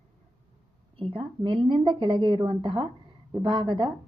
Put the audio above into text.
ಈಗ ಮೇಲಿನಿಂದ ಕೆಳಗೆ ಇರುವಂತಹ ವಿಭಾಗದ.